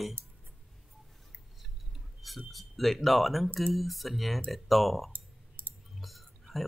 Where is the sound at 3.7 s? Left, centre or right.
Centre.